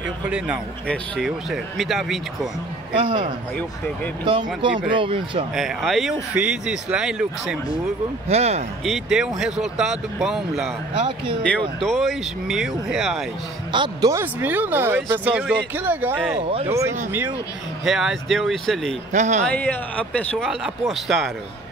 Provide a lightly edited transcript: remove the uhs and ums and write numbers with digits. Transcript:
Eu falei, não, é seu, você me dá 20 conto. Aí eu peguei 20 Então conto comprou 20 conto. É, aí eu fiz isso lá em Luxemburgo e deu um resultado bom lá. Ah, que deu R$ 2.000. Ah, 2.000, né? O pessoal ajudou, que legal. É, R$ 2.000 deu isso ali. Aí a pessoa apostaram.